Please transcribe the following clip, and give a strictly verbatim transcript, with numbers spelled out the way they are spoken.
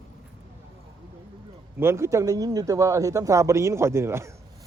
เหมือนคือจังได้ยินอยู่แต่ว่าเฮ็ดทำท่าบ่ได้ยินข่อยจังนี่ล่ะ